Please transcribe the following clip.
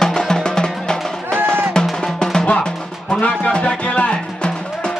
वा, पुन्हा कब्जा केलाय.